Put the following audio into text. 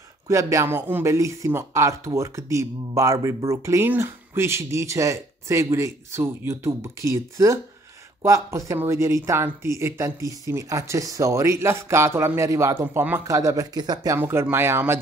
Qui abbiamo un bellissimo artwork di Barbie Brooklyn. Qui ci dice seguili su YouTube Kids. Qua possiamo vedere i tanti e tantissimi accessori. La scatola mi è arrivata un po' ammaccata perché sappiamo che ormai Amazon